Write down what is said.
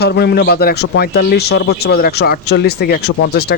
সর্বনিম্ন বাজার 145, সর্বোচ্চ বাজার 148 থেকে 150 টাকা।